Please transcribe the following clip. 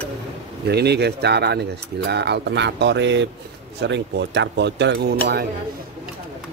Ya ini guys cara nih guys, bila alternator sering bocor-bocor ngono ae guys.